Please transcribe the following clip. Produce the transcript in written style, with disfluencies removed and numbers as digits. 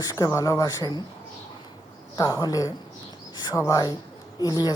ভালোবাসেন তাহলে সবাই ইলিয়াস।